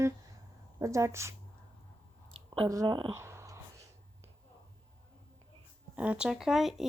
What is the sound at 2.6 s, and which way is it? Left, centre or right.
Speech, right.